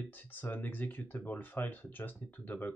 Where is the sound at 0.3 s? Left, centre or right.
Left.